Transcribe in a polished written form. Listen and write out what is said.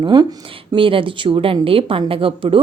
మీరు అది చూడండి పండగప్పుడు.